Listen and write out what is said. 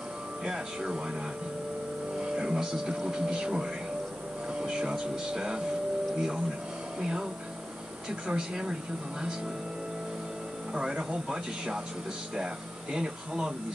Yeah, sure, why not? Adanos is difficult to destroy. A couple of shots with the staff, we own it. We hope. Took Thor's hammer to kill the last one. All right, a whole bunch of shots with the staff. Daniel, how long have these